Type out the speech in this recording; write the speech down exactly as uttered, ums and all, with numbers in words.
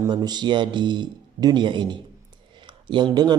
Manusia di dunia ini, yang dengan